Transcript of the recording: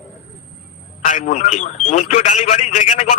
হ্যাঁ, মুনকি মুনকি ডালি বাড়ি যেখানে।